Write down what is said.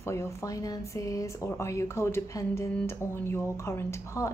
For your finances, or are you codependent on your current partner?